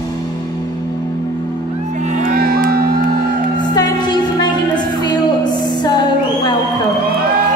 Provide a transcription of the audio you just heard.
Thank you for making us feel so welcome.